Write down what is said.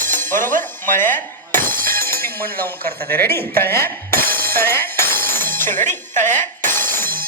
बरोबर. मळ्यात किती मन लावून करतात. रेडी? तळ्यात तळ्यात, चल रेडी, तळ्यात.